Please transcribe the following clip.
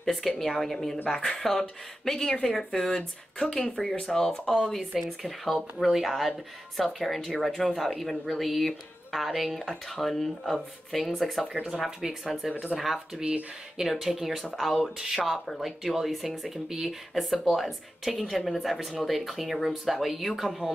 Biscuit meowing at me in the background, making your favorite foods, cooking for yourself, all of these things can help really add self-care into your regimen without even really adding a ton of things. Like, self-care doesn't have to be expensive. It doesn't have to be, you know, taking yourself out to shop or like do all these things. It can be as simple as taking 10 minutes every single day to clean your room so that way you come home.